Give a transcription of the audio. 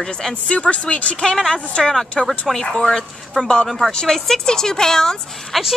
And super sweet. She came in as a stray on October 24th from Baldwin Park. She weighs 62 pounds, and she